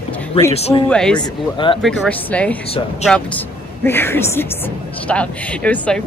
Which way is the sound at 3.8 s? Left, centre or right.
Centre.